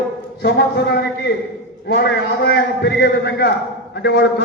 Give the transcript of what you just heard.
సంవత్సరానికి వాళ్ళ ఆదాయం పెరిగే విధంగా, అంటే వాళ్ళు.